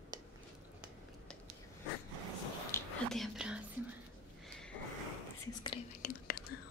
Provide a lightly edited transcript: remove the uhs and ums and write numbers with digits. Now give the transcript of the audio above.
Até a próxima. Se inscreva aqui no canal.